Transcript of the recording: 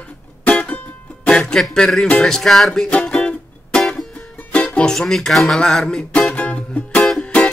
Perché per rinfrescarmi posso mica ammalarmi.